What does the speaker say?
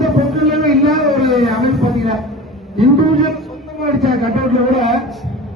பொங்கல்லுமே இல்லாத ஒரு அமைப்பு பாத்தீங்கன்னா, இண்டிவிஜுவல் சொந்தமா அடிச்ச கட் அவுட்ல கூட.